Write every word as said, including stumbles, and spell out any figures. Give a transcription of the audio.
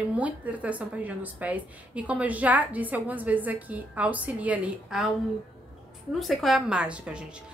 Muita hidratação para a região dos pés. E como eu já disse algumas vezes aqui, auxilia ali a um... Não sei qual é a mágica, gente.